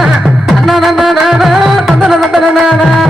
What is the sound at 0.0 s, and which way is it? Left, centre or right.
Music, centre.